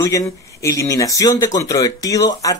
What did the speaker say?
Incluyen eliminación de controvertido.